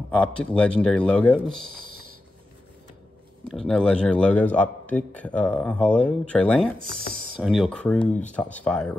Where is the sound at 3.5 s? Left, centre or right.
Centre.